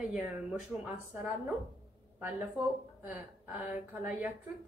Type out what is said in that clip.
የ mushroom አሰራር ነው። ባለፈው ካላያችሁት።